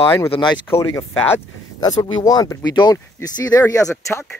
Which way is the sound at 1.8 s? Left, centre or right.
Left.